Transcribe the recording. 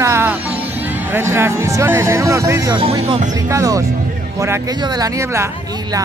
Retransmisiones en unos vídeos muy complicados por aquello de la niebla y la